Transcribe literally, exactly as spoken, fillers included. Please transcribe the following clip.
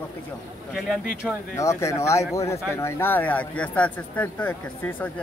Que yo. ¿Qué le han dicho desde, desde la No, que no hay buses, que no hay nada. Aquí está el sustento de que sí soy.